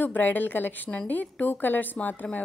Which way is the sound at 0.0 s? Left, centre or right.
Left.